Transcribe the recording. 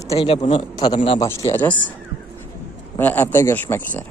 Ile bunu tadımına başlayacağız. Ve evde görüşmek üzere.